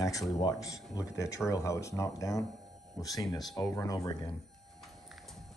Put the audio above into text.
Actually watch, look at that trail, how it's knocked down. We've seen this over and over again.